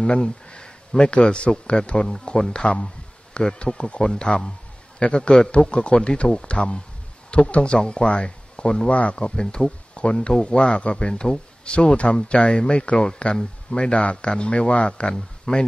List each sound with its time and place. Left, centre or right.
0.2 s a man's voice: left